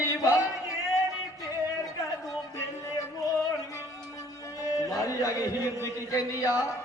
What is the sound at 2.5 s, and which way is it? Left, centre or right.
Music, left.